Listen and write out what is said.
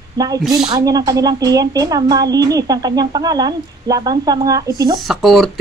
Nais din anya ng kanilang kliyente na malinis ang kanyang pangalan laban sa mga Sa korte.